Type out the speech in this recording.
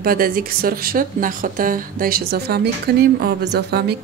بعد از اینکه سرخ شد، نخود دیش اضافه می‌کنیم، آب اضافه.